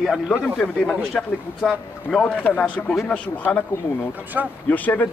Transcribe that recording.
אני לא יודע אם אתם יודעים, אני שייך לקבוצה מאוד קטנה שקוראים לה שולחן הקומונות, יושבת.